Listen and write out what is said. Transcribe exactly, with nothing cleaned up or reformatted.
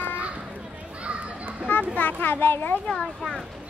パパ食べるぞうさん。